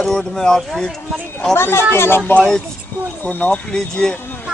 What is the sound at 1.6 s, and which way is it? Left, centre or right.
Speech, left.